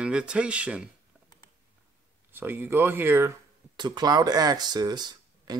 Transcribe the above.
Invitation. So you go here to cloud access and